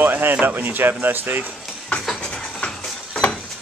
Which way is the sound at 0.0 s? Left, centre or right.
Right.